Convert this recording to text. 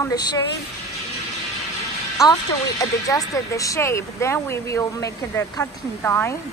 On the shape. After we adjusted the shape, then we will make the cutting die.